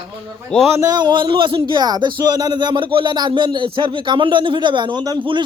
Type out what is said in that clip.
ওখানে লুয়াছুন কিয়া দেখছো না? আমার কইলেন আর্মি সেরফি কমান্ডো এনে ফিটাবেন, ওখানে আমি পুলিশ।